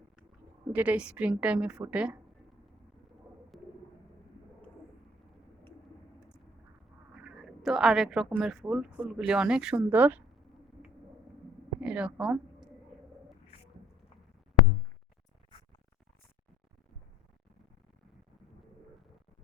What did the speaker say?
যেটা স্প্রিং টাইমে ফুটে। তো আরেক রকমের ফুল, ফুলগুলি অনেক সুন্দর এরকম।